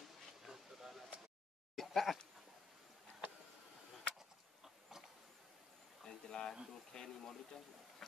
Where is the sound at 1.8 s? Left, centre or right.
Centre.